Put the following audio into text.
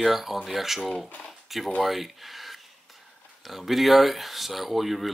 On the actual giveaway video. So all you really